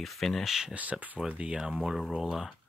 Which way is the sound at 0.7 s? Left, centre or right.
Right.